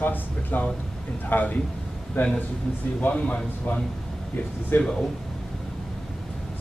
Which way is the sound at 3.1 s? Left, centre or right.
Left.